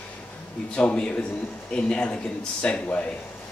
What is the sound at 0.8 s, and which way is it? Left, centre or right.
Speech, left.